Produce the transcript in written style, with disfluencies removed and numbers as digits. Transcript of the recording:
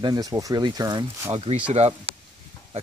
Then this will freely turn. I'll grease it up. I